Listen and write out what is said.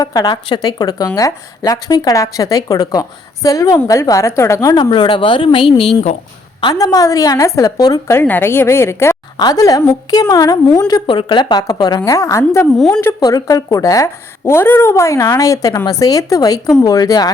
கடாட்சத்தை கொடுக்குங்க, லக்ஷ்மி கடாட்சத்தை கொடுக்கும். செல்வங்கள் வர தொடங்கும், நம்மளோட வறுமை நீங்கும். அந்த மாதிரியான சில பொருட்கள் நிறையவே இருக்கு. அதுல முக்கியமான 3 பொருட்களை பார்க்க போறோங்க. அந்த 3 பொருட்கள் கூட 1 ரூபாய் நாணயத்தை நம்ம சேர்த்து வைக்கும் பொழுது